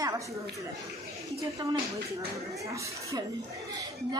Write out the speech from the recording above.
আবার শুরু হয়েছে, দেখো কিছু একটা মনে হয়েছে এবার মনে হচ্ছে।